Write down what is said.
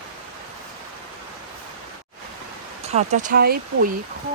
ค่ะจะใช้ปุ๋ยค